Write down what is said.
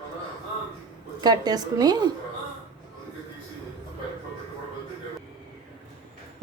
కట్టేసుకుని.